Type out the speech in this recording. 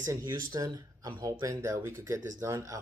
It's in Houston. I'm hoping that we could get this done. I